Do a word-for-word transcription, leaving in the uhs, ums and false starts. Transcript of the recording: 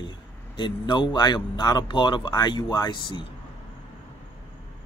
And no, I am not a part of I U I C.